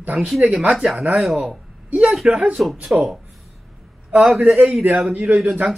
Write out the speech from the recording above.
당신에게 맞지 않아요. 이야기를 할 수 없죠. 아, 그래, A 대학은 이러이런.